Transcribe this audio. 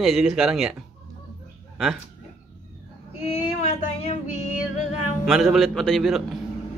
Ya juga sekarang ya? Hah? Ih, matanya biru kamu. Mana coba lihat matanya biru.